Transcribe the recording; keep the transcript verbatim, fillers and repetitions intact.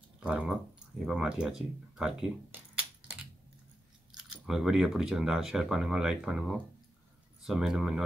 பாருங்க, இப்போ மாற்றியாச்சு கார்கி. உங்களுக்கு வீடியோ பிடிச்சிருந்தா ஷேர் பண்ணுங்கள், லைக் பண்ணுங்கள். ஸோ மீண்டும் இன்னொரு.